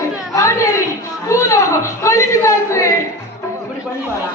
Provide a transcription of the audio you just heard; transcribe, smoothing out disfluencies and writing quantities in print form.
காட்டேரி, பூதம், கொல்லி பிசாசு. இப்படி பண்ணி பாரு.